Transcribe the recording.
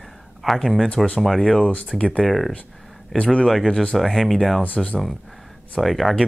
I can mentor somebody else to get theirs. It's really like just a hand-me-down system. It's like I give